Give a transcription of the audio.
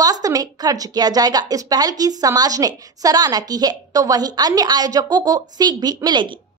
स्वास्थ्य में खर्च किया जाएगा। इस पहल की समाज ने सराहना की है, तो वहीं अन्य आयोजकों को सीख भी मिलेगी।